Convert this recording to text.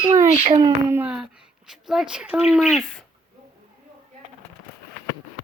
Kanalıma. Çıplak çıkılmaz.